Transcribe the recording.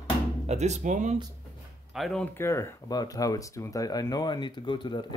At this moment, I don't care about how it's tuned. I know I need to go to that.